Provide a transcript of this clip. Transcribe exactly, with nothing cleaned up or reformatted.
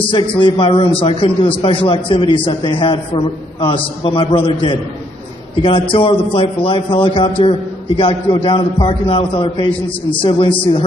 Sick to leave my room, so I couldn't do the special activities that they had for us, but my brother did. He got a tour of the Flight for Life helicopter. He got to go down to the parking lot with other patients and siblings to see the